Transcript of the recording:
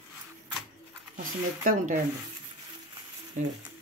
మస్తు మెత్తగా ఉంటాయండి.